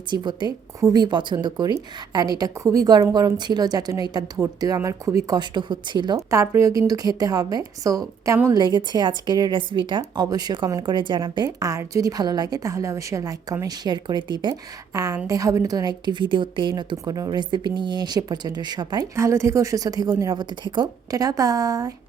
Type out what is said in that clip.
চিবোতে খুবই পছন্দ করি। অ্যান্ড এটা খুবই গরম গরম ছিল, যার জন্য এটা ধরতেও আমার খুবই কষ্ট হচ্ছিল, তারপরেও কিন্তু খেতে হবে। সো কেমন লেগেছে আজকের এই রেসিপিটা অবশ্যই কমেন্ট করে জানাবে, আর যদি ভালো লাগে তাহলে অবশ্যই like, comment, share করে দিবে। অ্যান্ড দেখা হবে নতুন একটি ভিডিওতে নতুন কোনো রেসিপি নিয়ে। সে পর্যন্ত সবাই ভালো থেকো, সুস্থ থেকো, নিরাপদে থেকো। Tata, bye.